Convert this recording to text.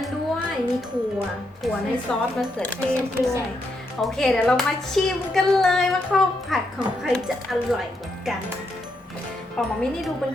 ด้วยมีถั่วถั่วในซอสมะเขือเทศด้วย โอเค เดี๋ยวเรามาชิมกันเลยว่าข้าวผัดของใครจะอร่อยกว่ากัน ของมามี่นี่ดูเป็น